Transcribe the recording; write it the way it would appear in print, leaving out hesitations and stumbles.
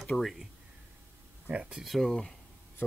3. Yeah, so.